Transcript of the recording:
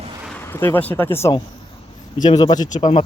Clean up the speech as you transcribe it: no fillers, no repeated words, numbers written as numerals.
Tutaj właśnie takie są. Idziemy zobaczyć, czy pan ma.